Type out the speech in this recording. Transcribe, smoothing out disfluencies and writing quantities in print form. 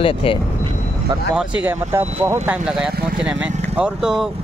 थे और पहुंच ही गए, मतलब बहुत टाइम लगा यार पहुंचने में। और तो।